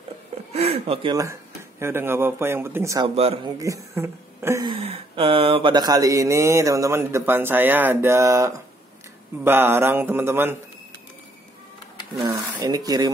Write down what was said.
Oke lah, ya udah nggak apa-apa, yang penting sabar. Pada kali ini teman-teman, di depan saya ada barang teman-teman. Nah, ini